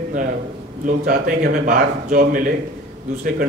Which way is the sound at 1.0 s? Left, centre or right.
Right.